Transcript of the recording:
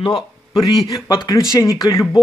Но при подключении к любому